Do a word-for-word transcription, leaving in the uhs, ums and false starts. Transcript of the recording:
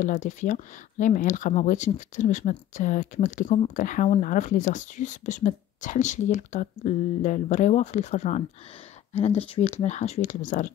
فيلادلفيا، غير معلقه، ما بغيتش نكثر باش ما كما قلت لكم كنحاول نعرف les astuces باش ما تحلش ليا البطاط البريوه في الفران. أنا درت شوية الملحة، شوية البزار.